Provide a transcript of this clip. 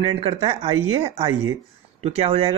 करता है IA IA, तो क्या हो जाएगा?